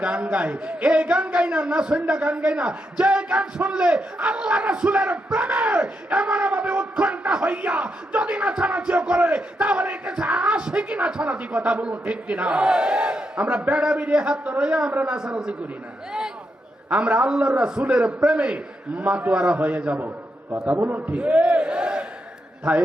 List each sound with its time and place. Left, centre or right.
0.0 s a man's voice: centre
16.9 s a man's voice: centre